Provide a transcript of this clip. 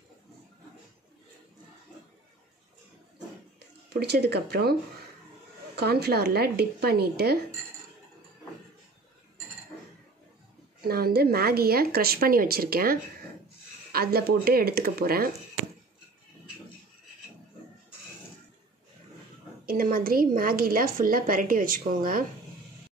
பிடிச்சதுக்கப்புறம் கார்ன்ஃப்ளவரில் tip பண்ணிவிட்டு நான் வந்து மேகியை க்ரஷ் பண்ணி வச்சுருக்கேன், அதில் போட்டு எடுத்துக்க போகிறேன். இந்த மாதிரி மேகியில் ஃபுல்லாக பரட்டி வச்சுக்கோங்க.